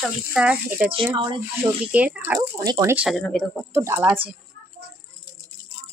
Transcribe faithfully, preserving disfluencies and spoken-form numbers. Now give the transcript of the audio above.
এটা হচ্ছে সৌভিকের, আরো অনেক অনেক সাজানো হবে, কত ডালা আছে।